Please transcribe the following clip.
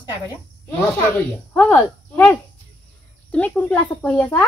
নমস্কাৰ কৰি দিয়া। হৈ গ'ল, শেষ। তুমি কোন ক্লাছত পঢ়ি আছা?